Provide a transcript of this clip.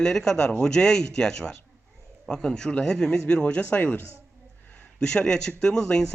Kadar hocaya ihtiyaç var. Bakın şurada hepimiz bir hoca sayılırız. Dışarıya çıktığımızda insan